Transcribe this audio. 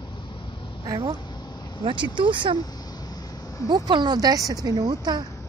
Evo, znači tu sam bukvalno 10 minuta.